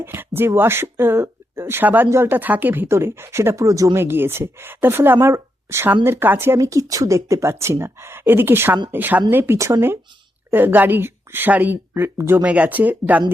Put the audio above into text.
যে ওয়াশ সাবান জলটা থাকে ভেতরে, সেটা পুরো জমে গিয়েছে। তার ফলে আমার সামনের কাছে আমি কিচ্ছু দেখতে পাচ্ছি না। এদিকে সামনে পিছনে গাড়ি সারি জমে গেছে, ডান।